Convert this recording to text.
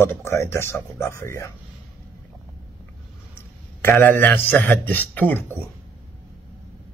Qodobka intaasaan ku dhaafaya. Qalalaasaha dastuurku.